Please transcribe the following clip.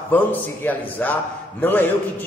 Vão se realizar. Não é eu que digo.